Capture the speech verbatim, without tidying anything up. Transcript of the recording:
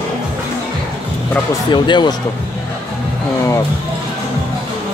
Пропустил девушку. Вот.